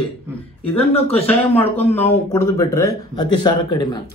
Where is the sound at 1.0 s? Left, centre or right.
Centre.